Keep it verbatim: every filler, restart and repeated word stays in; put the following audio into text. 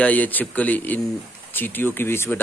ये छिपकली इन चींटियों के बीच में।